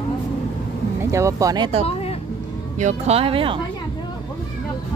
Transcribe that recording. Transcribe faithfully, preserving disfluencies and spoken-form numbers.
Nãy giờ bỏ này tao vô khó hay phải không?